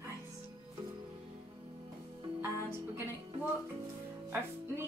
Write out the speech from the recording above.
Nice. And we're going to walk our knee.